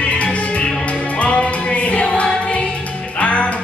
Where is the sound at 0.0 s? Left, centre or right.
Left.